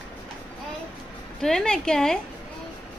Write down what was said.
Train है क्या है?